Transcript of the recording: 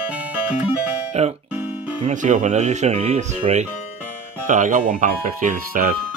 Oh, I meant to go for another, just only need 3. So I got £1.50 instead.